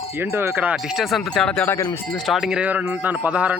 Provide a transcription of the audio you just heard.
ఏంటో ఇక్కడ డిస్టెన్స్ అంత తేడా తేడా కనిపిస్తుంది. స్టార్టింగ్ 22 అంటున్నాను, 16.